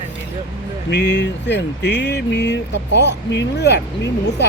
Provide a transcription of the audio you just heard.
มีเสี่ยงจี้มีกระเพาะมีเลือด มีหมูสับ